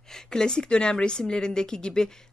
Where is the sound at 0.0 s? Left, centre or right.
Centre.